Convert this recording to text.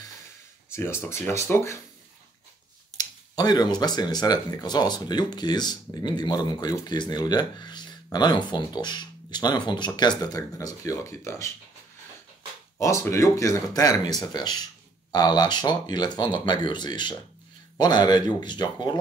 Sziasztok, sziasztok! Amiről most beszélni szeretnék, az az, hogy a jobb kéz, még mindig maradunk a jobb kéznél, ugye, mert nagyon fontos, és nagyon fontos a kezdetekben ez a kialakítás. Az, hogy a jobb kéznek a természetes állása, illetve annak megőrzése. Van erre egy jó kis gyakorlat.